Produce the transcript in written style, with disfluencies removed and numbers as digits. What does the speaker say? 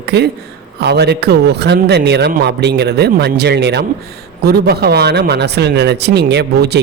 அவருக்கு உகந்த நிறம் அப்படிங்கிறது மஞ்சள் நிறம். குரு பகவானை மனசில் நினச்சி நீங்கள் பூஜை.